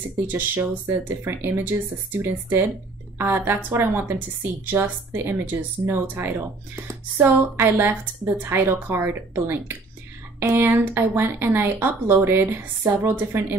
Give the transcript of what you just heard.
Basically just shows the different images the students did. That's what I want them to see, just the images, no title. So I left the title card blank. And I went and I uploaded several different